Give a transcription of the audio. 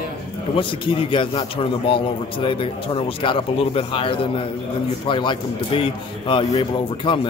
And what's the key to you guys not turning the ball over today? The turnovers got up a little bit higher than you'd probably like them to be. You were able to overcome that.